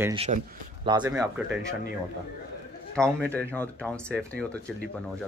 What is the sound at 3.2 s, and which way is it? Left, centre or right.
A man's voice, centre.